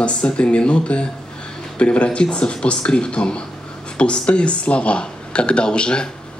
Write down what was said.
С этой минуты превратиться в постскриптум, в пустые слова, когда уже.